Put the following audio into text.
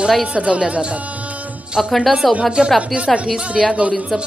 गोराई सजवल्या जातात. अखंड सौभाग्य प्राप्तीसाठी स्त्रिया गौरींचं.